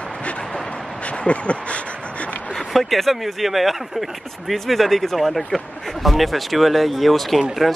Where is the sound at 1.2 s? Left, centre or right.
Left.